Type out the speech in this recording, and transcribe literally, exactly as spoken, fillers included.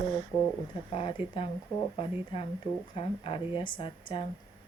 โลโก อุทปาทิ ตัง โข ปะนิทัง ทุกขัง อริยสัจจัง